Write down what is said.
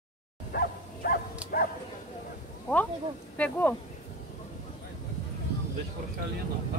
Ó, pegou. Não deixa frouxar a linha não, tá?